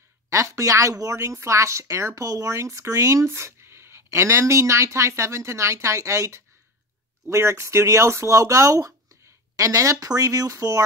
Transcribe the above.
FBI warning slash Interpol warning screens, and then the 997 to 998 Lyrick Studios logo, and then a preview for